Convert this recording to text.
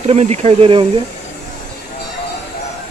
में दिखाई दे रहे होंगे।